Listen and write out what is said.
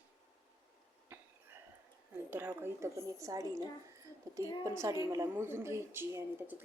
नंतर हो का इथं पण एक साडी ना, तर ती पण साडी मला मोजून घ्यायची आणि त्याच्यात.